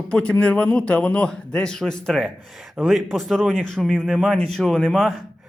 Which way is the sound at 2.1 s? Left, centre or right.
Centre.